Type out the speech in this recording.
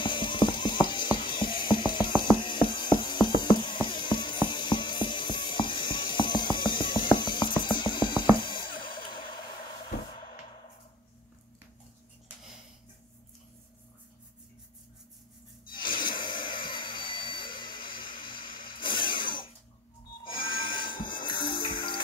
(no speech)